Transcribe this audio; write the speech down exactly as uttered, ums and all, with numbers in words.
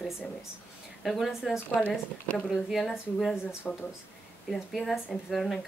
tres emes, algunas de las cuales reproducían las figuras de las fotos, y las piezas empezaron a